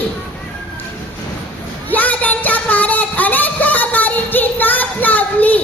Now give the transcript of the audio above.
या त्यांच्या कार्यात अनेक सहकारींची साथ लाभली.